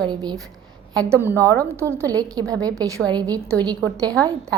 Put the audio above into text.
Beef. একদম নরম তুলতুলে কীভাবে পেশোয়ারি বিফ তৈরি করতে হয় তা।